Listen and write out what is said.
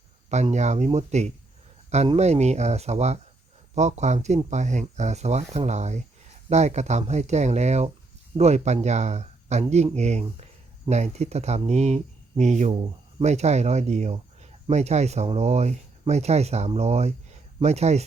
ปัญญาวิมุตติ อันไม่มีอาสวะ เพราะความสิ้นไปแห่งอาสวะทั้งหลาย ได้กระทำให้แจ้งแล้ว ด้วยปัญญาอันยิ่งเอง ในทิฏฐธรรมนี้มีอยู่ ไม่ใช่ร้อยเดียว ไม่ใช่200ไม่ใช่300ไม่ใช่